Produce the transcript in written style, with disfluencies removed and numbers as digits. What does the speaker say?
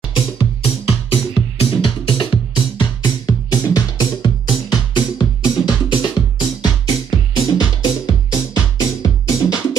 (no speech)